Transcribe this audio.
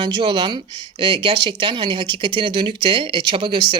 Olan ve gerçekten hani hakikatine dönük de çaba gösteren.